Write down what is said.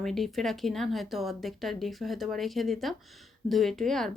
আমি ডিপে রাখি না, হয়তো অর্ধেকটা ডিপে হয়তো বা রেখে দিতাম ধুয়ে টুয়ে। আর।